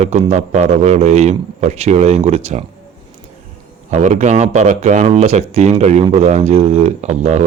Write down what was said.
പറക്കുന്ന പറവകളെയും പക്ഷികളെയും കുറിച്ചാണ്. അവർക്ക് ആ പറക്കാനുള്ള ശക്തിയും കഴിവും പ്രദാനം ചെയ്തത് അള്ളാഹു.